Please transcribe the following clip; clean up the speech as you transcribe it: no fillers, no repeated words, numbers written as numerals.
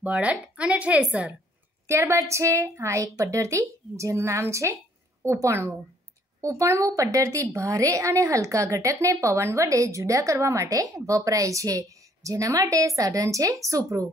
બળદ અને થ્રેસર. ત્યારબાદ છે આ એક પદ્ધતિ જેનું નામ છે ઉપણવું. ઉપણવું પદ્ધતિ ભારે અને હલકા ઘટકને પવન વડે જુદા કરવા માટે વપરાય છે, જેના માટે સાધન છે સુપરું.